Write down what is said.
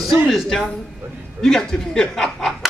Sue this, Jonathan. You got to be.